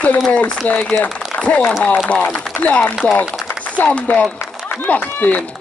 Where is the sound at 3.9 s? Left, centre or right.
Left.